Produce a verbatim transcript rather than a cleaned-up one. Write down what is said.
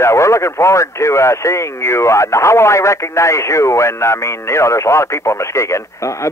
Uh, we're looking forward to uh, seeing you. Uh, now, how will I recognize you? And, I mean, you know, there's a lot of people in Muskegon. Uh, I